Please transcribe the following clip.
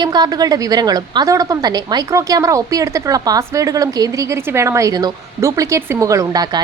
കാർഡുകളുടെ വിവരങ്ങളും അതോടൊപ്പം തന്നെ മൈക്രോ ക്യാമറ ഒപ്പിയെടുത്തിട്ടുള്ള പാസ്വേഡുകളും കേന്ദ്രീകരിച്ച് വേണമായിരുന്നു ഡ്യൂപ്ലിക്കേറ്റ് സിമ്മുകൾ ഉണ്ടാക്കാൻ.